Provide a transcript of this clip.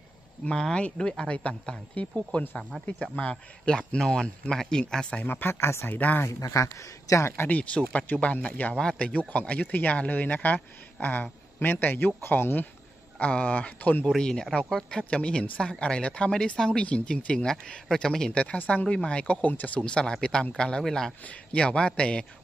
ไม้ด้วยอะไรต่างๆ ที่ผู้คนสามารถที่จะมาหลับนอนมาอิงอาศัยมาพักอาศัยได้นะคะ จากอดีตสู่ปัจจุบันนะอย่าว่าแต่ยุคของอยุธยาเลยนะคะ แม้แต่ยุคของ ธนบุรีเนี่ยเราก็แทบจะไม่เห็นซากอะไรแล้วถ้าไม่ได้สร้างด้วยหินจริงๆนะเราจะไม่เห็นแต่ถ้าสร้างด้วยไม้ก็คงจะสูญสลายไปตามกาลเวลา อย่าว่าแต่